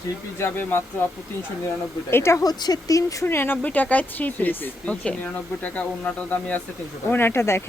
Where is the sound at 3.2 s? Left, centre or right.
Left.